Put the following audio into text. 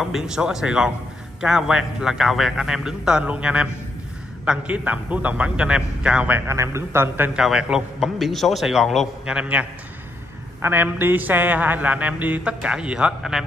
Biển số ở Sài Gòn, ca vẹt là cà vẹt anh em đứng tên luôn nha anh em. Đăng ký tạm trú tạm vắng cho anh em, cà vẹt anh em đứng tên trên cà vẹt luôn, bấm biển số Sài Gòn luôn nha anh em nha. Anh em đi xe hay là anh em đi tất cả gì hết, anh em.